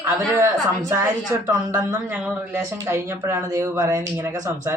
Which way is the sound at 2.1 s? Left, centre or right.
Right.